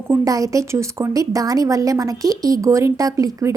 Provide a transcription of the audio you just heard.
అయితే చూసుకోండి. దానివల్లే మనకి ఈ గోరింటాకు లిక్విడ్.